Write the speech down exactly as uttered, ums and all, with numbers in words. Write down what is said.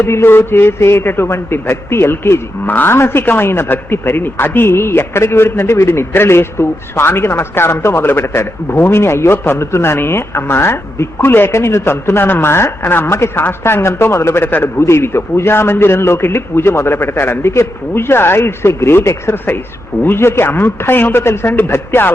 గదిలో చేసేటటువంటి భక్తి ఎల్కేజీ, మానసికమైన భక్తి పరిణి. అది ఎక్కడికి వెడుతుందంటే వీడు నిద్ర లేస్తూ స్వామికి నమస్కారంతో మొదలు పెడతాడు. భూమిని అయ్యో తన్నుతున్నానే అమ్మా, దిక్కు లేక నిన్ను తంతున్నానమ్మా అని అమ్మకి సాష్టాంగంతో మొదలు పెడతాడు. భూదేవితో పూజా మందిరంలోకి వెళ్ళి పూజ మొదలు పెడతాడు. అందుకే పూజ it's a great exercise. పూజకి అంతా ఏమిటో తెలుసండి, భక్తి.